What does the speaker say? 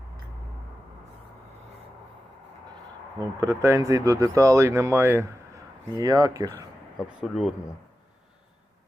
Ну, претензій до деталей немає ніяких, абсолютно.